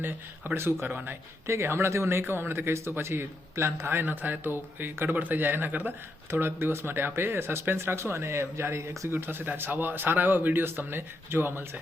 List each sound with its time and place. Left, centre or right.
0.0 s speech: right